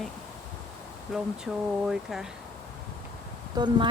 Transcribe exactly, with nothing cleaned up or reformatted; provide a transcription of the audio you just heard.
ลมโชยค่ะ ต้นไม้